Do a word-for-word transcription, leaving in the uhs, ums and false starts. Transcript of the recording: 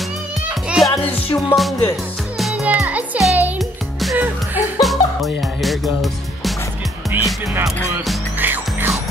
That is humongous. Oh yeah, here it goes. It's getting deep in that wood.